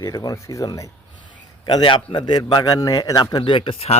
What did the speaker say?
এটা কোনো সিজন নাই। কাজে আপনাদের বাগানে আপনাদের একটা ছাদ।